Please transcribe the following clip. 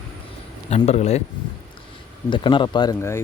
நண்பர்களே, இந்த கிணறை பாருங்கள்.